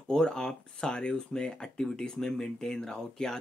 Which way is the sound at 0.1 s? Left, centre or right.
Centre.